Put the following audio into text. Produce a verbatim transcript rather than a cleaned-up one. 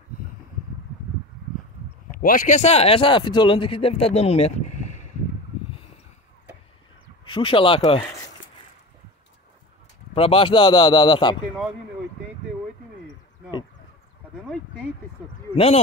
Eu acho que essa, essa fitolândia aqui deve estar dando um metro. Xuxa lá, cara. Pra baixo da, da, da, da tábua. oitenta e nove, oitenta e oito e meio. Não, tá dando oitenta isso aqui. Não, não.